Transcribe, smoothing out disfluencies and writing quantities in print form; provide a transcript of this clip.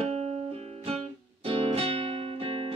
(no speech)